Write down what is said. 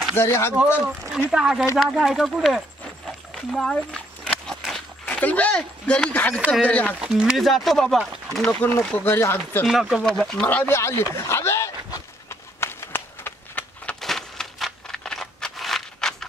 घरी हाक चल. हो, इथं हागाय जागा आहे का कुठे? नाही. चल बे, घरी हाक चल, घरी हाक. मी जातो बाबा. नको नको, घरी हाक चल. नको बाबा. मला बी आली अबे.